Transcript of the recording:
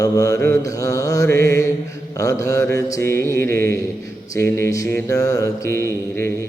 আমার ধারে আধার চিরে চিনিস না কি রে।